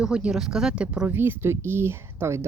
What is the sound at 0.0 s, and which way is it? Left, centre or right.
Speech, centre.